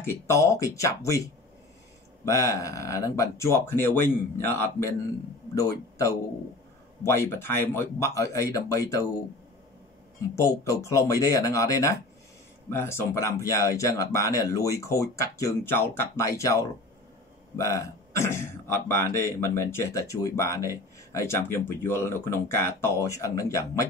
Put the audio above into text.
គេតគេចាប់វិស បាទ អាហ្នឹងបានជាប់គ្នាវិញ អត់មានដូចទៅវាយបន្ថែមឲ្យបាក់ឲ្យអីដើម្បីទៅអំពោកទៅផ្លុំអីទេ អាហ្នឹងអត់ទេណា។ បាទ សូមផ្ដាំផ្ញើអញ្ចឹងអត់បានទេ លួយខូចកាត់ជើងចោលកាត់ដៃចោល បាទ អត់បានទេ មិនមែនចេះតែជួយបានទេ។ ហើយចាំខ្ញុំបញ្យល់នៅក្នុងការតឆ្អឹងហ្នឹងយ៉ាងម៉េច។